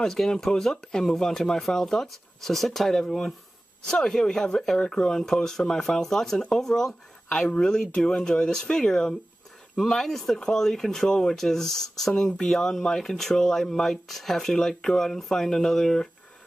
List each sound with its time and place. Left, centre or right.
0.0 s speech: centre
7.2 s speech: centre